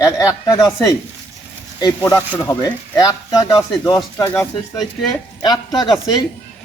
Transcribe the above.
একটা গাছেই এই প্রোডাকশন হবে। একটা গাছে 10টা গাছের চাইতে একটা গাছেই।